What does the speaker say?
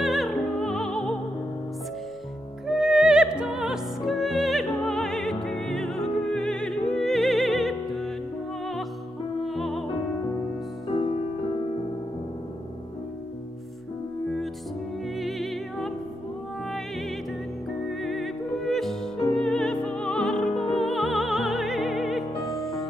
Heraus, gib das Geleit der Geliebten nach Haus. Führt sie am Weidengebüsche vorbei.